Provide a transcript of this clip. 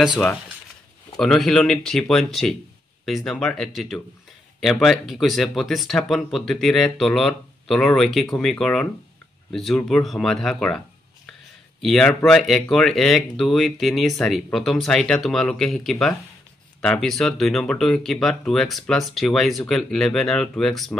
চোৱা, অনুশীলনী 3.3, page number 82। ইয়াৰ পৰা কি কৈছে? প্ৰতিস্থাপন পদ্ধতিৰে তলৰ ৰৈখিক সমীকৰণ জোৰবোৰ সমাধা কৰা। ইয়াৰ পৰা 1ৰ 1, 2, 3, 4, প্ৰথম চাৰিটা তোমালোকে শিকিবা। তাৰপিছত 2 নম্বৰটো শিকিবা, 2x plus 3y is equal 11 আৰু 2x।